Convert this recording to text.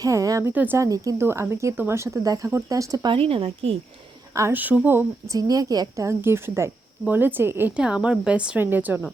হ্যাঁ, আমি তো জানি, কিন্তু আমি কি তোমার সাথে দেখা করতে আসতে পারি না নাকি? আর শুভ জিনিয়াকে একটা গিফট দেয়, বলে যে এটা আমার বেস্ট ফ্রেন্ডের জন্য।